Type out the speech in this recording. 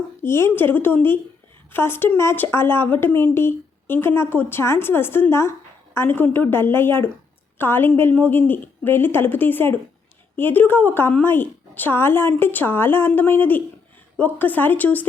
ఏం జరుగుతోంది? First match అలా అవ్వటం ఏంటి? ఇంకా నాకు ఛాన్స్ వస్తుందా అనుకుంటూ డల్ అయ్యాడు. కాలింగ్ బెల్ మోగింది. వెళ్ళి తలుపు తీశాడు. ఎదురుగా ఒక అమ్మాయి, చాలా అంటే చాలా అందమైనది. ఒక్కసారి చూస్తే.